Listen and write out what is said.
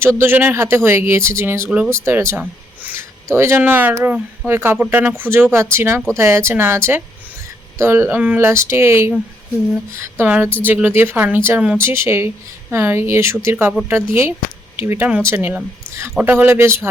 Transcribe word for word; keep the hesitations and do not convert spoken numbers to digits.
চোদ্দো জনের হাতে হয়ে গিয়েছে জিনিসগুলো, বুঝতে পেরেছ? তো ওই জন্য আর ওই কাপড়টা না খুঁজেও পাচ্ছি না কোথায় আছে না আছে। তো লাস্টে এই তোমার হচ্ছে যেগুলো দিয়ে ফার্নিচার মুছি সেই ইয়ে সুতির কাপড়টা দিয়েই টিভিটা মুছে নিলাম। ওটা হলে বেশ ভালো।